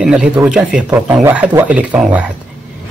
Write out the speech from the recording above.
لأن الهيدروجين فيه بروتون واحد وإلكترون واحد.